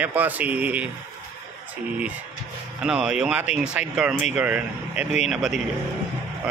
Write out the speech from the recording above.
Ayan po si ano, yung ating sidecar maker, Edwin Abadillo.